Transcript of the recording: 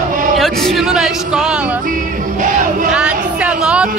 Eu desfilo na escola há 19